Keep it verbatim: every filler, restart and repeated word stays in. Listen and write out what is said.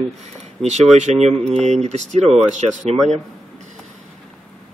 Ничего еще не, не, не тестировал, а сейчас, внимание.